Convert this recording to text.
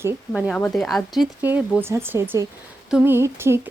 মানে আমাদের আদ্রিতকে বোঝাচ্ছে যে তুমি ঠিক।